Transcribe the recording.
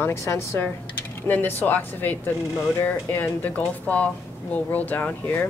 Sensor, and then this will activate the motor and the golf ball will roll down here.